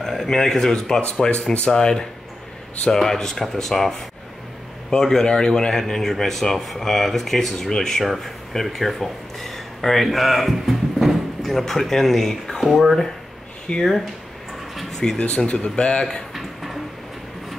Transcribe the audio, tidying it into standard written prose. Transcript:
Mainly because it was butt spliced inside, so I just cut this off. Well, good, I already went ahead and injured myself. This case is really sharp. Gotta be careful. All right, I'm gonna put in the cord here. Feed this into the back.